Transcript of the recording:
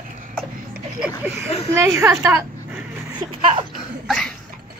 नहीं आता।